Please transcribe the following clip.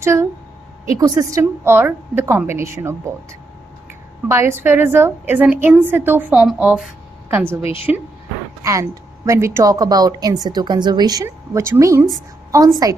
Ecosystem, or the combination of both. Biosphere Reserve is an in situ form of conservation, and when we talk about in situ conservation, which means on-site.